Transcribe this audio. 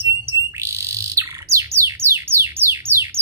(no speech)